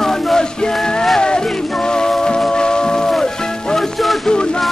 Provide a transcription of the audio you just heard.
Μόνος και ερημός, όσο του.